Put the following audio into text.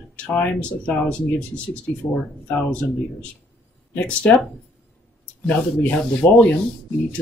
times 1,000 gives you 64,000 liters. Next step, now that we have the volume, we need to